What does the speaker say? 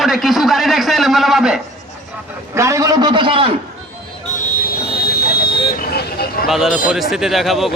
কিছু গাড়ি দেখছে এলোমেলো ভাবে, গাড়িগুলো দ্রুত সরান। বাজারের পরিস্থিতি দেখাবো।